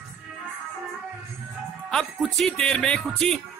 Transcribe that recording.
अब कुछ ही देर में, कुछ ही